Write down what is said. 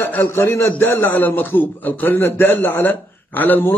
القرينة الدالة على المطلوب، القرينة الدالة على المراد.